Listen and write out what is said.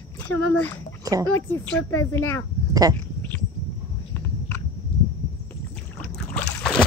Here, Mama. Okay. I want you to flip over now. Okay.